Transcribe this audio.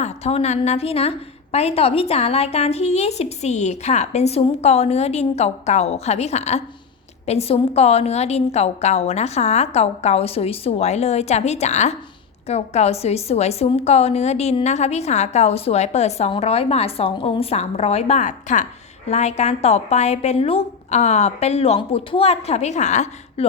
าทเท่านั้นนะพี่นะ ไปต่อพี่จ๋ารายการที่ 24 ค่ะ เป็นซุ้มกอเนื้อดินเก่าๆค่ะพี่ขา เป็นซุ้มกอเนื้อดินเก่าๆนะคะ เก่าๆสวยๆเลยจ้ะพี่จ๋า เก่าๆสวยๆซุ้มกอเนื้อดินนะคะ พี่ขาเก่าสวยเปิด 200 บาท 2 องค์ 300 บาทค่ะ รายการต่อไปเป็นรูปเป็นหลวงปู่ทวดค่ะพี่ขาหลวง